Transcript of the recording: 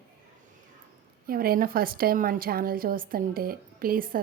ఎవరైనా first time మన channel చూస్తుంటే ప్లీజ్.